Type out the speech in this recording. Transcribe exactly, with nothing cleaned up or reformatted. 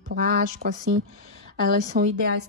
Plástico, assim, elas são ideais.